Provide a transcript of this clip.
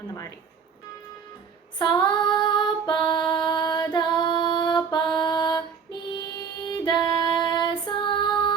அந்த மாதிரி. சா ப த ப நீ த சா.